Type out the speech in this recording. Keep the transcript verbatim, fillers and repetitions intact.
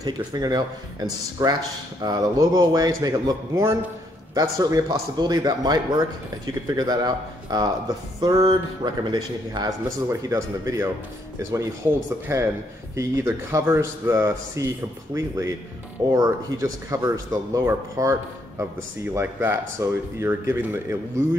Take your fingernail and scratch uh, the logo away to make it look worn. That's certainly a possibility. That might work if you could figure that out. Uh, the third recommendation he has, and this is what he does in the video, is when he holds the pen, he either covers the C completely or he just covers the lower part of the C like that. So you're giving the illusion.